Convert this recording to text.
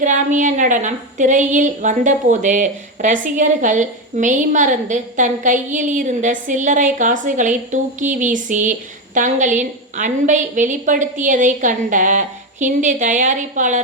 கிராமிய நடனம் திரையில் வந்த போது ரசிகர்கள் மெய்மறந்து தன் கையில் இருந்த சில்லறை காசுகளை தூக்கி வீசி தங்களின் அன்பை வெளிப்படுத்தியதைக் கண்ட ஹிந்தி தயாரிப்பாளர்.